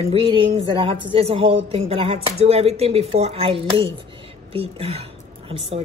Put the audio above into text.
And readings that I have to do. It's a whole thing, but I have to do everything before I leave. I'm so